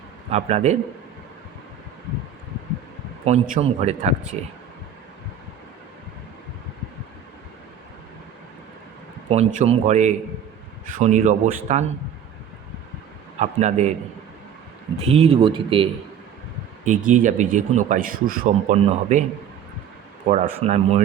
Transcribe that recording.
আপনাদের পঞ্চম ঘরে থাকছে। পঞ্চম ঘরে শনির অবস্থান আপনাদের ধীর গতিতে এগিয়ে যাবে, যে কোনো কাজ সুসম্পন্ন হবে, পড়াশোনায় মন।